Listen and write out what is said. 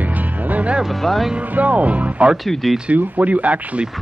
And then everything was gone. R2-D2, what do you actually